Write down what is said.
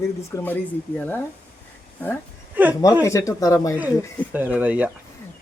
తీసుకుని మరీ చూపియాలా? మొలక చెట్టు వస్తారా మా ఇంటికి? సరేనయ్యా.